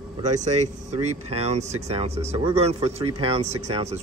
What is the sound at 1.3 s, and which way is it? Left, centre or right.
Speech, right.